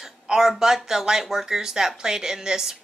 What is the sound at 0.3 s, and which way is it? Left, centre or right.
Speech, centre.